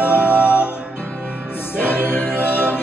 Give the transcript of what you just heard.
The center of